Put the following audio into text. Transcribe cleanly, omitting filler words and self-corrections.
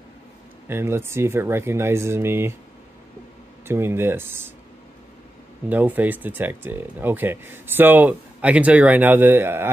And let's see if it recognizes me doing this. No face detected. Okay, so I can tell you right now that